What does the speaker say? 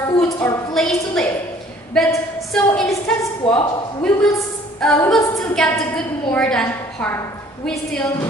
Food or place to live. But so in the status quo, we will still get the good more than harm. We still